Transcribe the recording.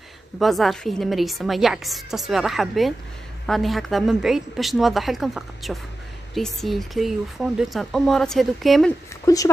البازار فيه المريسه ما يعكس في التصوير، راح بين راني هكذا من بعيد باش نوضح لكم فقط. شوفوا ricil، crayon، fond de teint، الامورات هذو كامل كلشي.